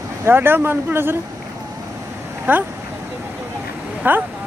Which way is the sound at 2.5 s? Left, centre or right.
Right.